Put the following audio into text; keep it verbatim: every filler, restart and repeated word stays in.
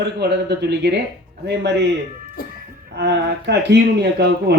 அவருக்கு வணக்கத்தை சொல்லிக்கிறேன். அதே மாதிரி ஆஹ், அக்கா கீருணி அக்காவுக்கும்.